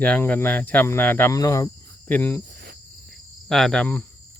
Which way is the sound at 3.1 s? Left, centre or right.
Centre.